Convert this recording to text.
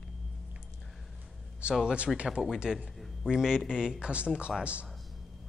So let's recap what we did. We made a custom class.